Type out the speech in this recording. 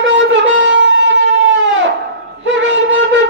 Sugal.